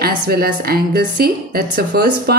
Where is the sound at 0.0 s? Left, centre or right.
Right.